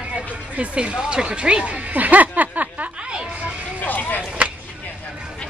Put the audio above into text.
You see trick or treat.